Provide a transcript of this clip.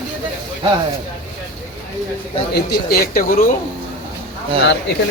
হ্যাঁ। এই একটা গরু আর এখানে।